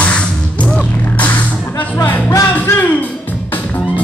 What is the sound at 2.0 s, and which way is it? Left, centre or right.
Music, left.